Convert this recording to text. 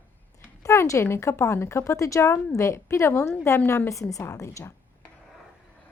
Tencerenin kapağını kapatacağım ve pilavın demlenmesini sağlayacağım.